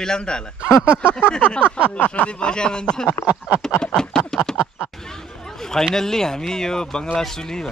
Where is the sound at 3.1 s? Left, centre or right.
Right.